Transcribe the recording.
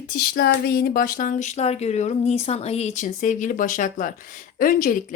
Bitişler ve yeni başlangıçlar görüyorum Nisan ayı için sevgili Başaklar. Öncelikle.